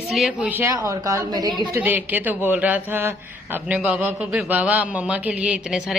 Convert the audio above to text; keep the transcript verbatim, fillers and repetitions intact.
इसलिए खुश है और कल मेरे गिफ्ट देख के तो बोल रहा था अपने बाबा को कि बाबा, मम्मा के लिए इतने सारे।